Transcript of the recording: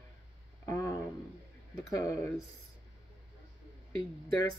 Because there's